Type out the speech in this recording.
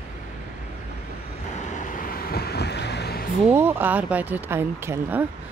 Wo arbeitet ein Kellner?